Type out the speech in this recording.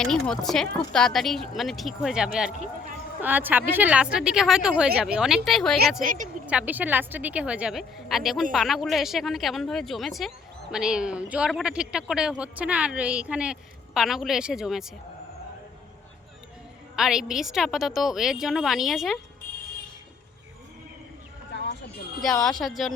হচ্ছে খুব তাড়াতাড়ি, মানে ঠিক হয়ে যাবে আর কি। 26-এর লাস্টের দিকে হয়তো হয়ে যাবে, অনেকটাই হয়ে গেছে, 26-এর লাস্টের দিকে হয়ে যাবে। আর দেখুন পানাগুলো এসে এখানে কেমনভাবে জমেছে, মানে জোয়ার ভাটা ঠিকঠাক করে হচ্ছে না, আর এইখানে পানাগুলো এসে জমেছে। আর এই ব্রিজটা আপাতত এর জন্য বানিয়েছে যাওয়া আসার জন্য।